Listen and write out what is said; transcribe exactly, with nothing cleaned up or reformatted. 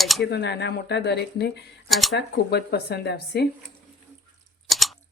છે, તો નાના મોટા દરેકને આ શાક ખૂબ જ પસંદ આવશે.